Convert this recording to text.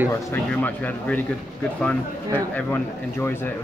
Thank you very much. We had really good fun. Hope everyone enjoys it.